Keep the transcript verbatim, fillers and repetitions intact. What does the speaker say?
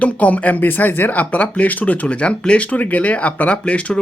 একদম কম এমবি সাইজের। আপনারা প্লে স্টোরে চলে যান। প্লে স্টোরে গেলে আপনারা প্লে স্টোরে।